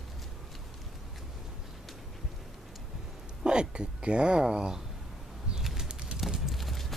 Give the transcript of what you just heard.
What a good girl.